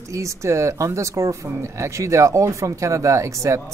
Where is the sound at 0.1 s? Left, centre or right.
Right.